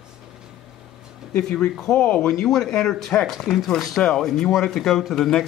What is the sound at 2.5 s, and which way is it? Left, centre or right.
Speech, centre.